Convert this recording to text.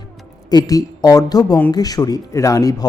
এটি অর্ধবঙ্গেশ্বরী রানী।